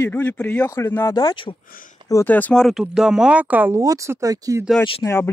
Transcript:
Люди приехали на дачу. И вот я смотрю, тут дома, колодцы такие дачные.